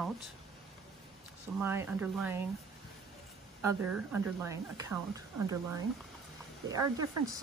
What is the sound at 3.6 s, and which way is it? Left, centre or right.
A woman's voice, centre.